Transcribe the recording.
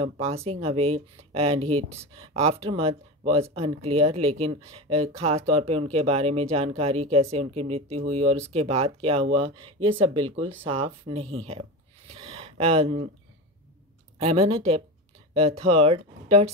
Passing away and its aftermath was unclear. लेकिन ख़ास तौर पे उनके बारे में जानकारी, कैसे उनकी मृत्यु हुई और उसके बाद क्या हुआ, ये सब बिल्कुल साफ नहीं है। Amenhotep third.